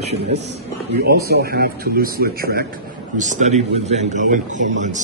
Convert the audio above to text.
We also have Toulouse-Lautrec, who studied with Van Gogh in Cormons.